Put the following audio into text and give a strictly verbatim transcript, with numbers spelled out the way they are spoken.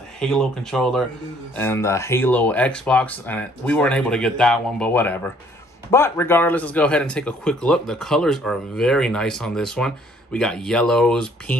Halo controller and the Halo Xbox, and we weren't able to get that one, but whatever. But regardless, let's go ahead and take a quick look. The colors are very nice on this one. We got yellows, pinks.